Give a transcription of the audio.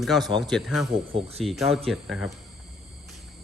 0927566497 นะครับ